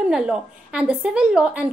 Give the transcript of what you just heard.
Criminal law, and the civil law and